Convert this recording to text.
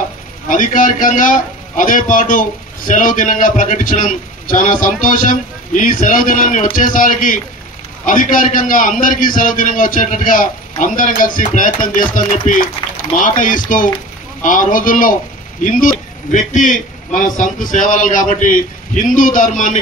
అధికారికంగా అదే పాటు సెలవు దినంగా ప్రకటించడం చాలా సంతోషం. ఈ సెలవు దినాన్ని వచ్చేసరికి అధికారికంగా అందరికీ సెలవు దినంగా వచ్చేటట్టుగా అందరం కలిసి ప్రయత్నం చేస్తామని చెప్పి మాట ఇస్తూ, ఆ రోజుల్లో హిందూ వ్యక్తి మన సంత్ సేవాలాల్ కాబట్టి హిందూ ధర్మాన్ని.